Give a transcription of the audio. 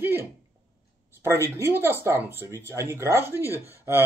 Справедливо достанутся, ведь они граждане.